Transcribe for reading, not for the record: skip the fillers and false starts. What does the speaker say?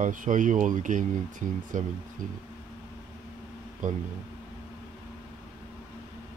I'll show you all the games in Team 17 bundle.